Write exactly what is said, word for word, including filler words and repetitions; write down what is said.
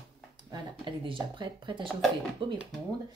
Voilà, elle est déjà prête, prête à chauffer au micro-ondes.